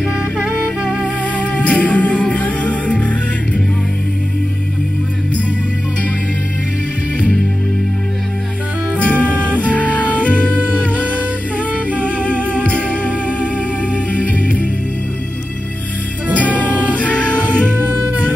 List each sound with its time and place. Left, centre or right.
1.0 s music: left
9.0 s music: left
9.3 s music: right
9.6 s music: left
12.5 s music: left
14.1 s music: left
16.3 s music: left
17.7 s music: right